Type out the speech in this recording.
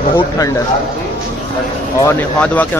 बहुत ठंड है। और नहा धोवा के।